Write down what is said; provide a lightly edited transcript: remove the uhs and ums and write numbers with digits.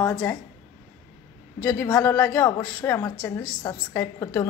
যায়। যদি ভালো লাগে অবশ্যই আমার চ্যানেল সাবস্ক্রাইব করতে।